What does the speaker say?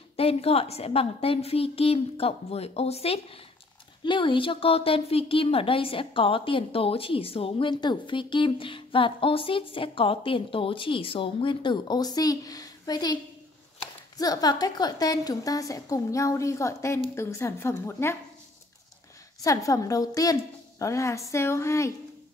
Tên gọi sẽ bằng tên phi kim cộng với oxit. Lưu ý cho cô, tên phi kim ở đây sẽ có tiền tố chỉ số nguyên tử phi kim và oxit sẽ có tiền tố chỉ số nguyên tử oxy. Vậy thì dựa vào cách gọi tên, chúng ta sẽ cùng nhau đi gọi tên từng sản phẩm một nhé. Sản phẩm đầu tiên đó là CO2.